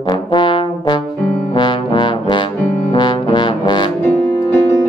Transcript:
(no speech)